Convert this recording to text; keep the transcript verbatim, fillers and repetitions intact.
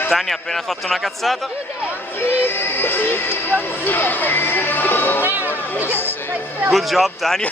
Tania ha appena fatto una cazzata. Good job, Tania.